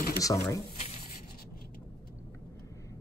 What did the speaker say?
The summary.